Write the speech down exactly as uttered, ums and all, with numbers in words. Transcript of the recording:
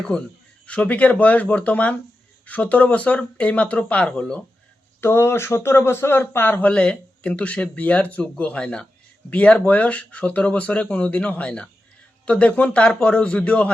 দেখুন, শফিকের বয়স বর্তমান সতেরো বছর এইমাত্র পার হলো। তো সতেরো বছর পার হলে কিন্তু সে বিয়ার যোগ্য হয় না। বিয়ার বয়স সতেরো বছরে কোনোদিনও হয় না। তো দেখুন, তারপরেও যদিও হয়।